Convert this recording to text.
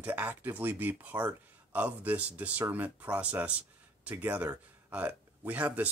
To actively be part of this discernment process together. We have this